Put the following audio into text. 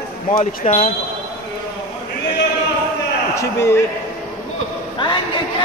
Malikdən. 2-1.